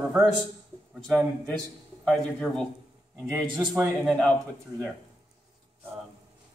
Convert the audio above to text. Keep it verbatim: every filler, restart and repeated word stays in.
Reverse, which then this idler gear will engage this way and then output through there. Um,